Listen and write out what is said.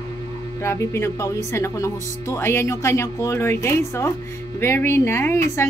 Grabe, pinagpawisan ako ng husto. Ayan yung kanyang color, guys, oh. Very nice. Ang